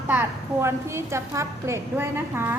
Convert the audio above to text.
ตัดควรที่จะพับเกล็ดด้วยนะคะ